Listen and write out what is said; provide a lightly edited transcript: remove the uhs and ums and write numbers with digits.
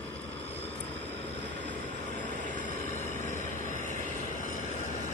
(no speech)